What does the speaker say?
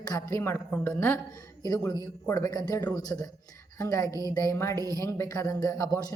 ಖಾತ್ರಿ ಮಾಡ್ಕೊಂಡನ್ನ ಇದು ಗುಳ್ಗೆ ಕೊಡ್ಬೇಕಂತೇಳಿ ರೂಲ್ಸ್ ಅದ. ಹಾಗಾಗಿ ದಯಮಾಡಿ ಹೆಂಗೆ ಬೇಕಾದಂಗೆ ಅಬಾರ್ಷನ್.